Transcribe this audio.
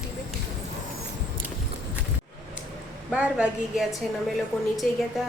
12 વાગી ગયા છે અને અમે લોકો નીચે ગયા હતા.